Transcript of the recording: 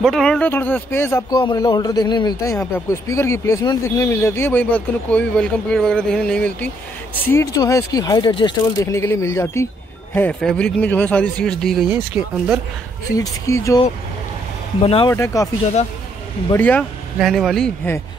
बोतल होल्डर, थोड़ा सा स्पेस आपको अम्ब्रेला होल्डर देखने मिलता है। यहाँ पे आपको स्पीकर की प्लेसमेंट देखने मिल जाती है। वही बात करूँ कोई भी welcome plate वगैरह देखने नहीं मिलती। सीट जो है इसकी हाइट एडजस्टेबल देखने के लिए मिल जाती है। फैब्रिक में जो है सारी सीट्स दी गई हैं। इसके अंदर सीट्स की जो बनावट है काफ़ी ज़्यादा बढ़िया रहने वाली है।